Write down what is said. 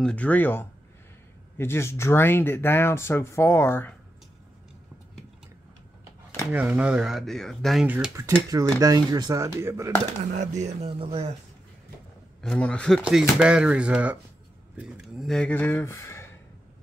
The drill. It just drained it down so far. I got another idea, dangerous, particularly dangerous idea, but an idea nonetheless. And I'm going to hook these batteries up. Negative.